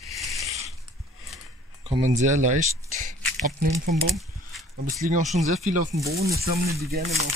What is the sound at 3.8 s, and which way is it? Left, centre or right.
Speech, right.